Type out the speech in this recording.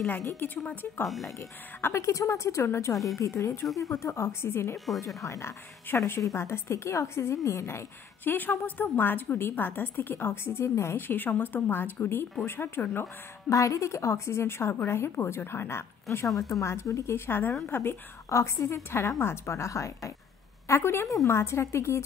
লাগে, কিছু মাছের কম লাগে। আবার কিছু মাছের জন্য জলের ভিতরে দ্রবীভূত অক্সিজেনের প্রয়োজন হয় না, সরাসরি বাতাস থেকে অক্সিজেন নিয়ে নেয়। যে সমস্ত মাছগুলি বাতাস থেকে অক্সিজেন নেয় সেই সমস্ত মাছগুলি পোষার জন্য বাইরে থেকে অক্সিজেন সরবরাহের প্রয়োজন হয় না। সমস্ত মাছগুলিকে সাধারণভাবে অক্সিজেন ছাড়া মাছ বলা হয়। অ্যাকোয়ারিয়ামে মাছ রাখতে গিয়ে।